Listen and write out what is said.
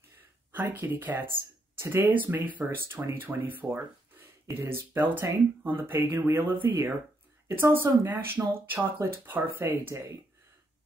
Hi, kitty cats. Today is May 1st, 2024. It is Beltane on the pagan wheel of the year. It's also National Chocolate Parfait Day.